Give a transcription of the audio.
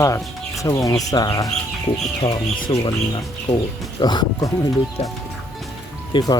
ราชวงศากุทองสุวรรณโกศก็ไม่รู้จัก ที่ขอ